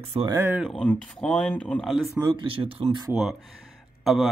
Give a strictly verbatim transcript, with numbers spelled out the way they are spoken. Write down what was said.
Sexuell und Freund und alles Mögliche drin vor. Aber